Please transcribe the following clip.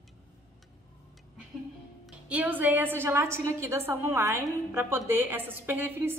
E eu usei essa gelatina aqui da Salon Line pra poder, essa super definição.